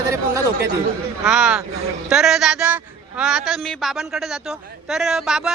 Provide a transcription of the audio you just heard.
तरी पुन्हा धोक्यात येईल. हा, तर दादा, आता मी बाबांकडे जातो. तर बाबा.